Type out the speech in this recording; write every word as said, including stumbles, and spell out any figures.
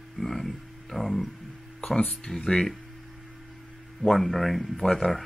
And I'm constantly wondering whether.